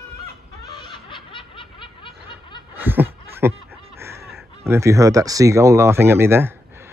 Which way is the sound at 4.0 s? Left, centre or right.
Centre.